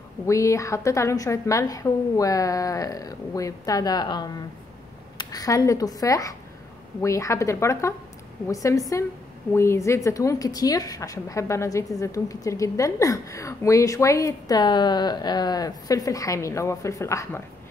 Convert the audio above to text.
وحطيت عليهم شوية ملح وبتاع ده خل تفاح وحبة البركة وسمسم وزيت زيتون كتير عشان بحب أنا زيت الزيتون كتير جدا، وشوية فلفل حامي اللي هو فلفل أحمر.